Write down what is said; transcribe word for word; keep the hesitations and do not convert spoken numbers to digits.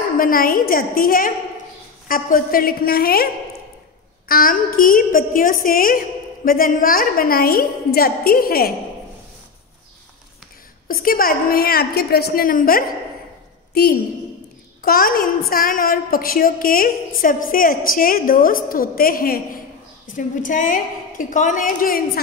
बनाई जाती है? आपको उत्तर लिखना है, आम की पत्तियों से बदनवार बनाई जाती है। उसके बाद में है आपके प्रश्न नंबर तीन, कौन इंसान और पक्षियों के सबसे अच्छे दोस्त होते हैं? इसमें पूछा है कि कौन है जो इंसान।